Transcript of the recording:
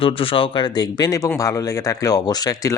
ধৈর্য সহকারে দেখবেন এবং ভালো লেগে থাকলে অবশ্যই একটি